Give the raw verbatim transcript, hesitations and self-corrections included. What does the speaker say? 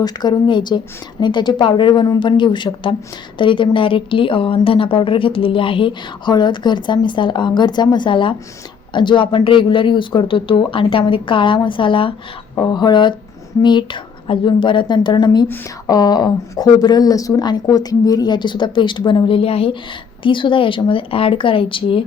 Roast करून घ्यायचे आणि त्याची पावडर बनवून पण घेऊ शकता. तर इथे मी डायरेक्टली धना पावडर घेतलेली आहे, हळद, घरचा मसाला घरचा मसाला जो आपण रेग्युलर यूज करतो तो, आणि त्यामध्ये काळा मसाला, हळद, मीठ, अजून परत नंतर मी खोबरं, लसूण आणि कोथिंबीर याचीसुद्धा पेस्ट बनवलेली आहे, तीसुद्धा याच्यामध्ये ॲड करायची आहे.